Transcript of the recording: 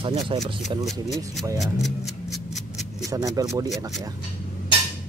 Hanya saya bersihkan dulu sini supaya bisa nempel bodi enak ya.